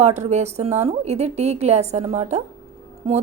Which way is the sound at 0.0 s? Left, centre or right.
Right.